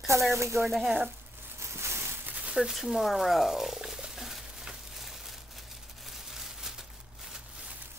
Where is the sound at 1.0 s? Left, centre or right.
Right.